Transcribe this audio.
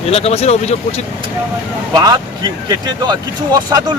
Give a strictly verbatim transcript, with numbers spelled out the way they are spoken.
এলাকাবাসীরা অভিযোগ করছে বাঁধ কি- কেটে দেওয়া কিছু অসাধু।